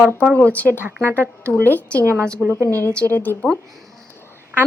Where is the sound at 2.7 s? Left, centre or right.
Right.